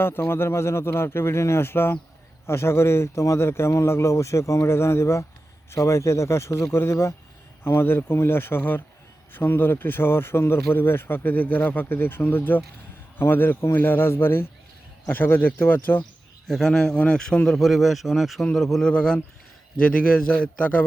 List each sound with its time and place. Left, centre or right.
0.0 s a man's voice: left
16.5 s a man's voice: centre
17.5 s speech: centre
18.9 s a man's voice: centre